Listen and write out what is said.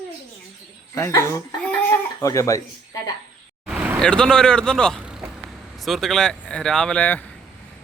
Thank you. Okay, bye. എടുത്തോണ്ട് വരൂ, എടുത്തോണ്ടോ. സുഹൃത്തുക്കളെ, രാവിലെ.